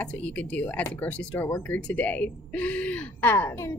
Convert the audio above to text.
That's what you could do as a grocery store worker today. And